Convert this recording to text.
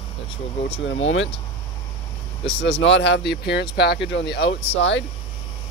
which we'll go to in a moment. This does not have the appearance package on the outside.